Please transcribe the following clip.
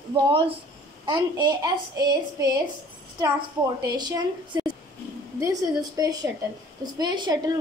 Was NASA Space Transportation System. This is a space shuttle. The space shuttle.